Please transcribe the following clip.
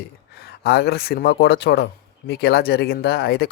ఆఖరికి సినిమా కూడా చూడం. మీకు ఇలా జరిగిందా? అయితే.